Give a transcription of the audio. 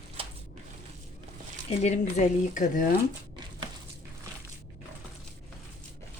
Ellerimi güzel yıkadım.